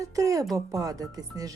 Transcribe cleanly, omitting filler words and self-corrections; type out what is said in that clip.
Не треба падати, сніжинка.